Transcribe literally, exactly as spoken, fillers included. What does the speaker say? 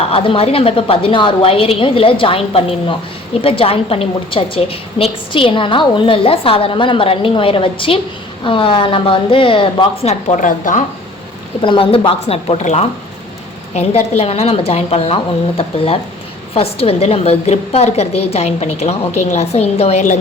அது மாதிரி நம்ம இப்போ பதினாறு ஒயரையும் இதில் ஜாயின் பண்ணிடணும். இப்போ ஜாயின் பண்ணி முடிச்சாச்சு. நெக்ஸ்ட்டு என்னென்னா, ஒன்றும் இல்லை, சாதாரணமாக நம்ம ரன்னிங் ஒயரை வச்சு நம்ம வந்து பாக்ஸ் not போடுறது தான். இப்போ நம்ம வந்து பாக்ஸ் not போட்டுடலாம். எந்த இடத்துல வேணால் நம்ம ஜாயின் பண்ணலாம், ஒன்றும் தப்பு இல்லை. ஃபஸ்ட்டு வந்து நம்ம க்ரிப்பாக இருக்கிறதே ஜாயின் பண்ணிக்கலாம், ஓகேங்களா? ஸோ இந்த ஒயர்லேருந்து.